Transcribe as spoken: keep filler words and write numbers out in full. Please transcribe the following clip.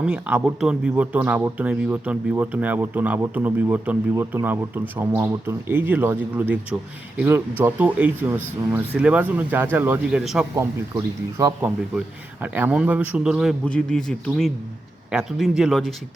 আমি আবর্তন বিবর্তন, আবর্তনে বিবর্তন, বিবর্তনে আবর্তন, আবর্তন ও বিবর্তন, বিবর্তন আবর্তন, সম আবর্তন, এই যে লজিকগুলো দেখছো, এগুলো যত এই মানে সিলেবাস অনুযায়ী যা যা লজিক আছে সব কমপ্লিট করে দিই, সব কমপ্লিট করি। আর এমনভাবে সুন্দরভাবে বুঝিয়ে দিয়েছি, তুমি এতদিন যে লজিক শিখতে।